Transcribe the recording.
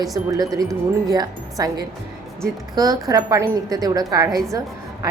बोललं तरी धुवून घ्या सांगेल. जितकं खराब पाणी निघतं तेवढं काढायचं.